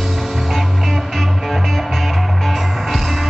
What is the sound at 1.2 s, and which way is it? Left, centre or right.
Music, centre.